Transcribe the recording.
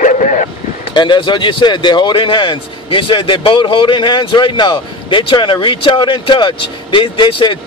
And that's what you said. They're holding hands. You said they're both holding hands right now. They're trying to reach out and touch. They said.